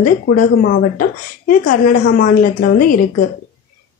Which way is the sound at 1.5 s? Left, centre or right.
Left.